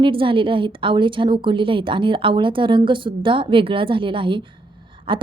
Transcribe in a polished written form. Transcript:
Minute झालेले आहेत, आवळे छान उकळलेले आहेत आणि आवळ्याचा रंगसुद्धा वेगळा झालेला आहे. आता.